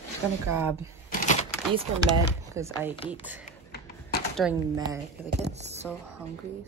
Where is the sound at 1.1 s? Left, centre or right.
Centre.